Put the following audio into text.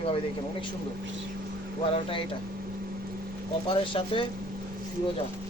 এভাবে দেখেন, অনেক সুন্দর। ওভারঅলটা এটা কপারের সাথে ফিরোজা।